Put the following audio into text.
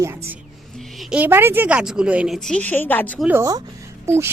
আছে। এবারে যে গাছগুলো এনেছি সেই গাছগুলো।